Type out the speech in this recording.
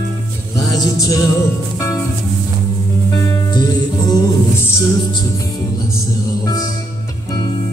The lies you tell, they all serve to fool ourselves.